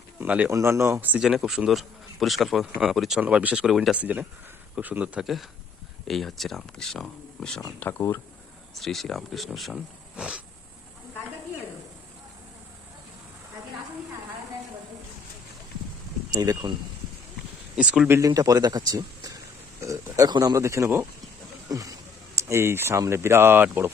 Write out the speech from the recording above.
নালে অন্যান্য সিজনে খুব সুন্দর পরিষ্কার পরিচ্ছন্ন, বা বিশেষ করে উইন্টার সিজনে খুব সুন্দর থাকে। এই হচ্ছে রামকৃষ্ণ মিশন ঠাকুর, শ্রী শ্রী রামকৃষ্ণ মিশন। এই দেখুন স্কুল বিল্ডিংটা পরে দেখাচ্ছি, এখন আমরা দেখে নেব এই সামনে বিরাট বড়।